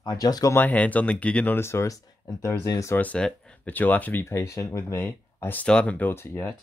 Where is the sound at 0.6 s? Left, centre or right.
Centre.